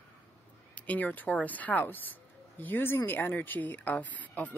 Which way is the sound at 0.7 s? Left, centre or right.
Left.